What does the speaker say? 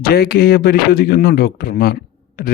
ജെകെയെ പരിശോധിക്കുന്ന ഡോക്ടർമാർ.